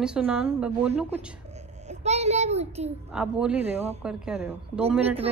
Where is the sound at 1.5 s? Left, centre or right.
Right.